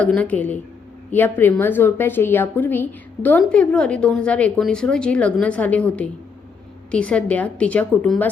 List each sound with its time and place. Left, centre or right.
0.0 s a woman's voice: centre